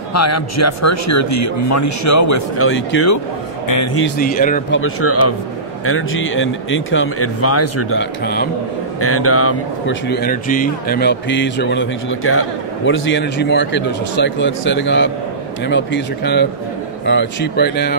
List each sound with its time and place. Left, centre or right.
0.1 s speech: left